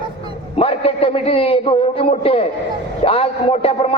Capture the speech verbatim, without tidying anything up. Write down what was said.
Market committee एवढी मोठी आहे, आज मोठ्या प्रमाणात.